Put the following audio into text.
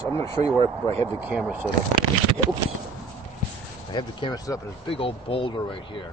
I'm going to show you where I have the camera set up. Oops. I have the camera set up in this big old boulder right here.